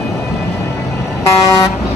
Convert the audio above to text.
(no speech)